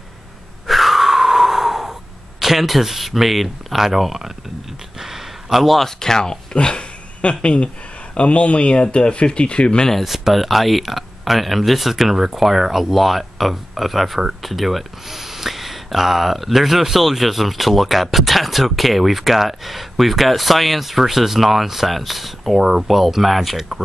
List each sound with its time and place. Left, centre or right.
0.7 s gasp: centre
2.4 s speech: centre
5.0 s a sound: centre
5.9 s speech: centre
6.5 s speech: left
10.0 s speech: centre